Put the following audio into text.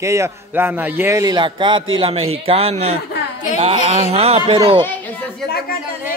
Aquella, la Nayeli, la Katy, la mexicana. Ajá, pero...